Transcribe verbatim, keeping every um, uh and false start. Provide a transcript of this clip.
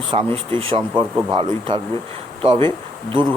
স্বামী স্ত্রীর সম্পর্ক ভালোই থাকবে, তবে দুর্ঘটনা।